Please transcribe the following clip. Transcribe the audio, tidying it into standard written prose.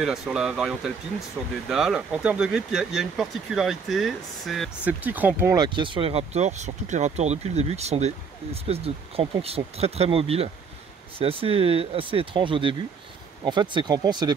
Là sur la variante alpine, sur des dalles. En termes de grip, il y a une particularité, c'est ces petits crampons là qu'il y a sur les Raptors, sur toutes les Raptors depuis le début, qui sont des espèces de crampons qui sont très très mobiles. C'est assez étrange au début. En fait, ces crampons, c'est les